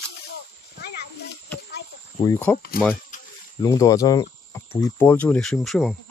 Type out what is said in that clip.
Pui khawp mai. Lungdawh ah chuan a pui pawl chu ni hrim hrim ang.